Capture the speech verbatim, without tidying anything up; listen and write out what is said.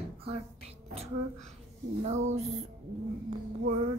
Carpenter knows where.